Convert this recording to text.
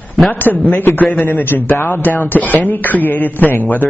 Not to make a graven image and bow down to any created thing, whether